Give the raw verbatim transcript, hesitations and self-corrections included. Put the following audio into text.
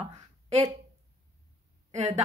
It, uh, the